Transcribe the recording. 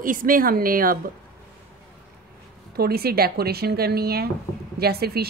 इसमें हमने अब थोड़ी सी डेकोरेशन करनी है, जैसे फिश।